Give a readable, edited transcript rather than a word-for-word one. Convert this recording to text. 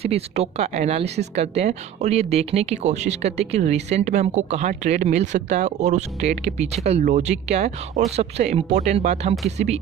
भी स्टॉक का एनालिसिस करते हैं और ये देखने की कोशिश करते हैं कि रिसेंट में हमको कहाँ ट्रेड मिल सकता है और उस ट्रेड के पीछे का लॉजिक क्या है। और सबसे इम्पोर्टेंट बात, हम किसी भी